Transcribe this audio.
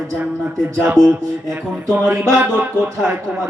জান্নাতে যাব। এখন তোমার ইবাদত কোথায়? তোমার